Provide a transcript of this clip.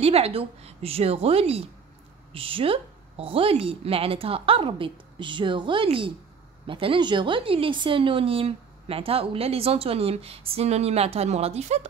اللي بعده je relie. Je relie معناتها أربط. Je relie مثلا je relie les synonymes معناتها ولا les antonymes. Synonymes معناتها المرادفات.